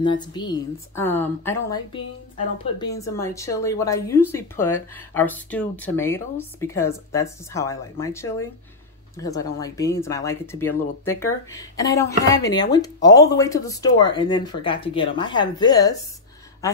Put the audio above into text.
And that's beans. I don't like beans. I don't put beans in my chili. What I usually put are stewed tomatoes because that's just how I like my chili, because I don't like beans and I like it to be a little thicker. And I don't have any. I went all the way to the store and then forgot to get them. I have this. I